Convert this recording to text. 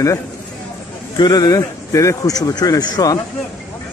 Görele'nin Devekuşçulu köyüne şu an.